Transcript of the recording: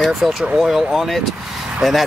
Air filter oil on it, and that